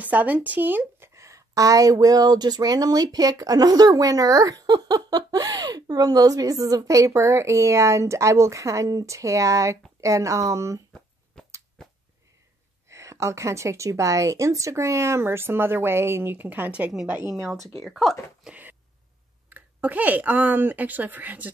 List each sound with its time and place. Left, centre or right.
0.0 s a woman's voice: right
1.1 s speech: right
11.4 s a sound: centre
12.9 s a woman's voice: right; by 17.2 s centre
17.2 s a woman's voice: right
17.7 s speech: centre
18.4 s a sound: centre
19.5 s speech: right